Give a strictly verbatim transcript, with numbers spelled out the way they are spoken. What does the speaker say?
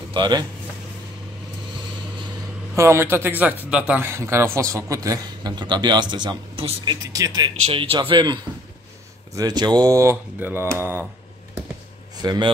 Tare. Am uitat exact data în care au fost făcute, pentru că abia astăzi am pus etichete și aici avem zece ouă de la femel.